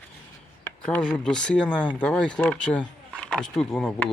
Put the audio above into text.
Кажу до сина: давай, хлопче, ось тут воно було.